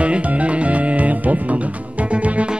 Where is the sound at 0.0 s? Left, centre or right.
Right.